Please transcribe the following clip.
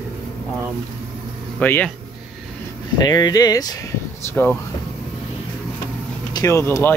But yeah, there it is. Let's go kill the light.